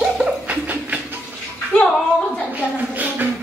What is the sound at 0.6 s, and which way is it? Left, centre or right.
Music, right.